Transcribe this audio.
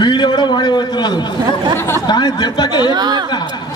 వీడెవడో వాడేవో తెలియదు, కానీ దెబ్బకే ఏకమేక.